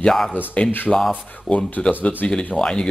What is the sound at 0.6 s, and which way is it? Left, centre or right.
A man's voice, left.